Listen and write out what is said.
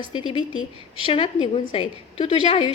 असते ती भीती क्षणात निघून जाईल. तू तुझ्या आयुष्यात.